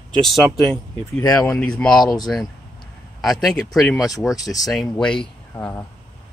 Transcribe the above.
Just something, if you have one of these models, and I think it pretty much works the same way.